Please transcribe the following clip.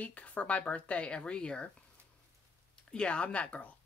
For my birthday every year. Yeah, I'm that girl.